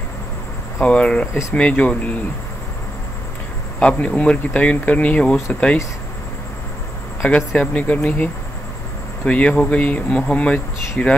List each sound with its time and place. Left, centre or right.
0.8 s speech: centre
3.8 s speech: centre
7.2 s speech: centre